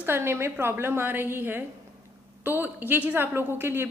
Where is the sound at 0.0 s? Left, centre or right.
Right.